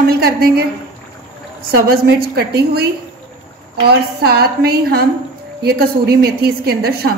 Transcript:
शामिल कर देंगे, सब्ज़ मिर्च कटी हुई, और साथ में ही हम ये कसूरी मेथी इसके अंदर शामिल।